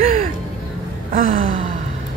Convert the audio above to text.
Ah.